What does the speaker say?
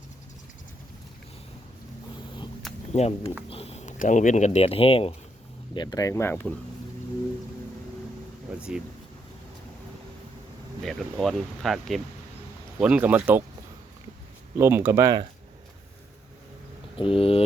ยามกลางเว็นก็แดดแฮง แดดแรงมากพุ้น ว่าสิแดดอ่อนๆ พาเก็บ ฝนก็มาตก ลมก็มา เอ